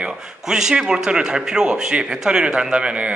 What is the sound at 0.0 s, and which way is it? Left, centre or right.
A man's voice, centre.